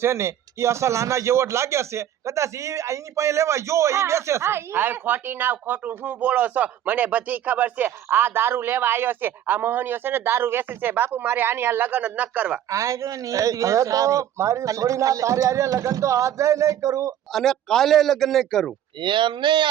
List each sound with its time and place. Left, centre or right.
0.0 s speech: right
12.7 s a man's voice: right
17.3 s speech: centre